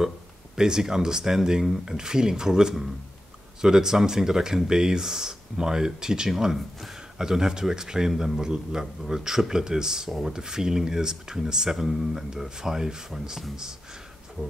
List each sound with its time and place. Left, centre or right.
0.6 s speech: centre